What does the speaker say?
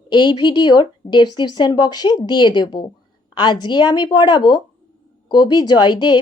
এই ভিডিওর ডেসক্রিপশন বক্সে দিয়ে দেব। আজকে আমি পড়াবো কবি জয়দেব।